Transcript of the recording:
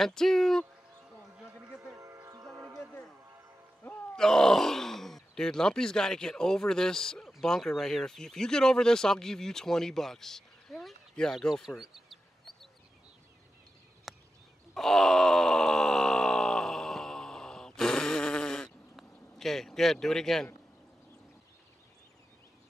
And two. Oh, he's not gonna get there. He's not gonna get there. Oh. Dude, Lumpy's got to get over this bunker right here. If you get over this, I'll give you 20 bucks. Really? Yeah, go for it. Oh. Okay, good. Do it again.